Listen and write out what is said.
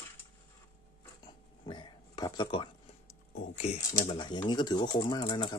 แหมพับซะก่อน โอเค ไม่เป็นไร อย่างนี้ก็ถือว่าคมมากแล้วนะครับ